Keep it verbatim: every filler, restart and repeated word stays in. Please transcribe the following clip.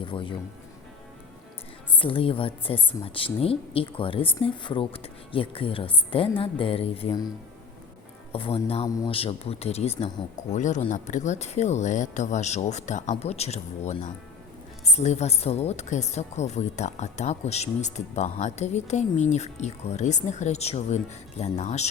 Слива – це смачний і корисний фрукт, який росте на дереві. Вона може бути різного кольору, наприклад, фіолетова, жовта або червона. Слива солодка і соковита, а також містить багато вітамінів і корисних речовин для нашого.